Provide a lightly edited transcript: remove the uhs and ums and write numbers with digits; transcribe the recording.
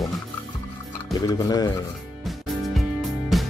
ผม เดี๋ยวไปดูกันเลย